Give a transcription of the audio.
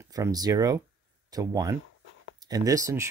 from 0 to 1, and this ensures